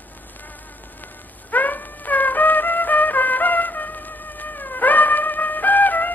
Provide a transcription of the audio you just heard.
(no speech)